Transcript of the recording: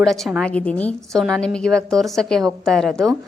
ಕೂಡ ಚೆನ್ನಾಗಿದ್ದೀನಿ. ಸೊ ನಾನು ನಿಮಗೆ ಇವಾಗ ತೋರ್ಸೋಕ್ಕೆ ಹೋಗ್ತಾ ಇರೋದು.